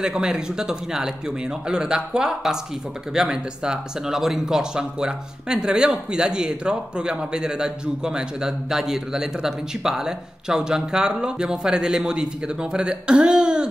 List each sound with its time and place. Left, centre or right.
0.0 s speech: centre